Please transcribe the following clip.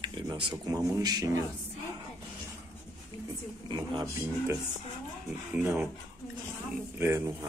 Ele nasceu com uma manchinha no rabinho, tá? Não, é no rabo.